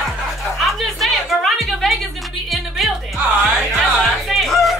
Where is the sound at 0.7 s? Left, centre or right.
Centre.